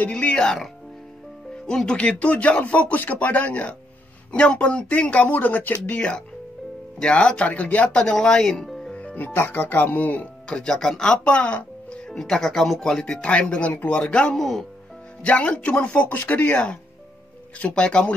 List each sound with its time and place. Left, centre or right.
0.1 s speech: left
1.7 s speech: centre
2.0 s speech: left
5.9 s speech: left
7.9 s speech: centre
8.6 s music: centre
8.9 s speech: left
10.5 s speech: centre
11.1 s speech: left
12.1 s speech: centre
14.3 s speech: centre
15.2 s speech: left